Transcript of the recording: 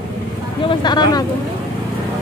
Ya wis tak rono aku.